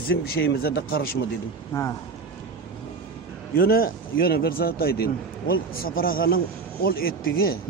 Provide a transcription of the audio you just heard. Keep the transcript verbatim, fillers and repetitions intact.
Bizim şeyimize de karışma dedim. Ha. Ýöne, ýöne bir zat aýdayım. Ol Sapar aganyň ol etdigi.